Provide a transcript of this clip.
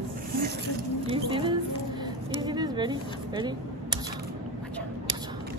Do you see this? Do you see this? Ready? Ready?